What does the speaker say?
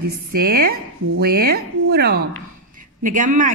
السا و ورا. نجمع.